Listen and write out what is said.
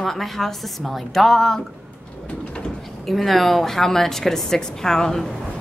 I want my house to smell like dog. Even though how much could a 6-pound